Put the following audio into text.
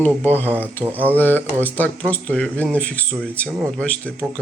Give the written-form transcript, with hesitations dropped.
Багато, але ось так просто він не фіксується. Ну, от бачите, поки.